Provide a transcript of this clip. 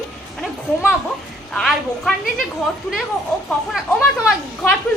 মানে ঘুমাবো। আর ওখান দিয়ে যে ঘর তুলে ও কখন, ও মা তোমার ঘর তুলতে।